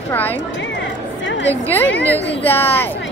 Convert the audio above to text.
Cry. The good news is that